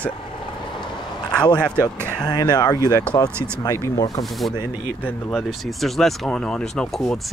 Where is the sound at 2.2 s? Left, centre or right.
Centre.